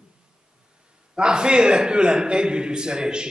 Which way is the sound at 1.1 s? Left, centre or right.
Right.